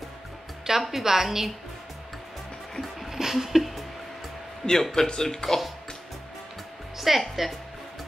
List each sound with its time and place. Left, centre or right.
0.7 s a woman's voice: centre
2.8 s music: centre
4.9 s speech: centre
7.0 s speech: centre